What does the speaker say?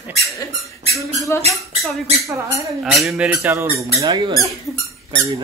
गुलगुला सा कभी कुछ पर आया। अभी मेरे चारों ओर घूम जाएगी बस कभी।